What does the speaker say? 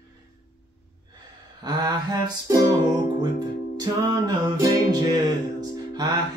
I have spoke with the tongue of angels. I